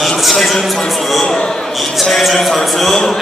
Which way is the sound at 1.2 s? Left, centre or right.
Left.